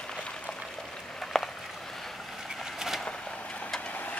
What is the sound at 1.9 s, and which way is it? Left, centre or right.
Boat, centre.